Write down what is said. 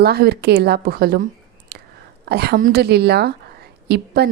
அல்லாஹ்விற்கே எல்லா புகழும். அல்ஹம்துலில்லாஹ். இப்போ.